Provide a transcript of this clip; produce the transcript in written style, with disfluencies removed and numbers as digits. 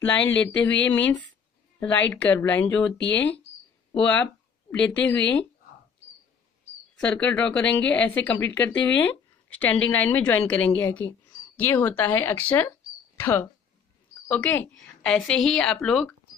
Line लेते हुए, means right curve line जो होती है वो आप लेते हुए सर्कल ड्रॉ करेंगे। ऐसे कंप्लीट करते हुए स्टैंडिंग लाइन में ज्वाइन करेंगे आके। ये होता है अक्षर ठ। ओके, ऐसे ही आप लोग।